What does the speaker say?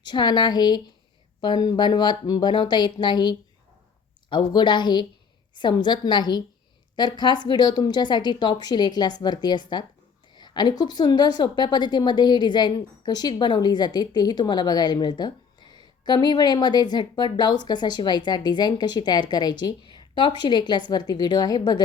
छान आहे पण बनवता येत नाही, अवघड आहे, समजत नाही. तर खास व्हिडिओ तुमच्यासाठी टॉप शिलाई क्लासवरती असतात आणि खूप सुंदर सोप्या पद्धतीमध्ये ही डिझाईन कशी बनवली जाते तेही तुम्हाला बघायला मिळतं. कमी वेळेमध्ये झटपट ब्लाऊज कसा शिवायचा, डिझाईन कशी तयार करायची, टॉप शिलाई क्लासवरती व्हिडिओ आहे, बघत.